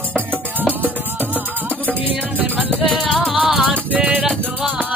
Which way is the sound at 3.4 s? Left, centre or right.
Centre.